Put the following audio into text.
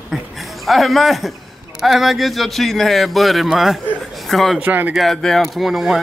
Hey man, get your cheating ass buddy, man. Come trying to goddamn 21.